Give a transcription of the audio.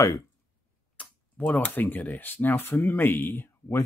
So, what do I think of this? Now, for me, we're